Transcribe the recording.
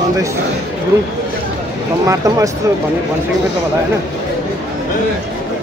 सन्देश Gurung from Martam यस्तो भनिसकेँ मैले तपाईँलाई होइन।